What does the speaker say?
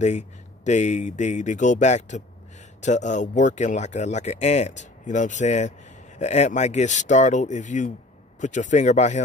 They go back to working like an ant. You know what I'm saying? An ant might get startled if you put your finger by him.